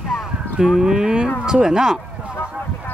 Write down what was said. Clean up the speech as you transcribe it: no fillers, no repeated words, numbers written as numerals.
うーん、そうやな。